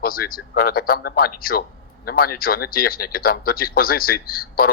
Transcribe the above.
Позицій. Каже, так там нема нічого, нема нічого, ні техніки, там до тих позицій пару.